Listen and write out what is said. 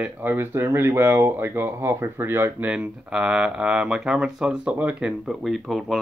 I was doing really well. I got halfway through the opening, my camera decided to stop working, but we pulled one.